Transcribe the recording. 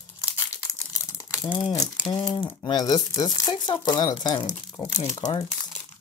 Okay. Man, this takes up a lot of time opening cards.